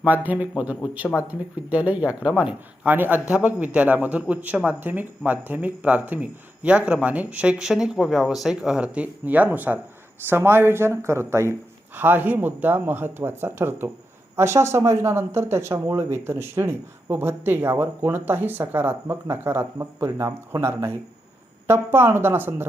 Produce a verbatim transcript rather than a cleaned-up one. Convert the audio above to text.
माध्यमिकमधून उच्च माध्यमिक विद्यालय या क्रमाने आणि अध्यापक विद्यालयामधून उच्च माध्यमिक, माध्यमिक, प्राथमिक या क्रमाने शैक्षणिक व व्यावसायिक अर्हते यानुसार समायोजन करता येईल. हाही मुद्दा महत्त्वाचा ठरतो. अशा समायोजनानंतर त्याच्या मूळ वेतन श्रेणी व भत्ते यावर कोणताही सकारात्मक, नकारात्मक परिणाम होणार नाही. टप्पा अनुदानासंदर्भात.